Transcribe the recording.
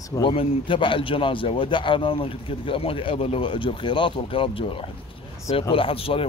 ومن تبع الجنازة ودعا لنا كالأموات أيضا له أجر قيراط، والقيراط جبل أحد. فيقول أحد الصالحين.